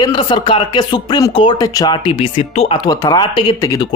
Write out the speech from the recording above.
ಕೇಂದ್ರ ಸರ್ಕಾರಕ್ಕೆ supreme court ಚಾಟಿ ಬೀಸಿತ್ತು ಅಥವಾ ತರಾಟೆಗೆ ತೆಗೆದುಕೊಂಡಿತ್ತು.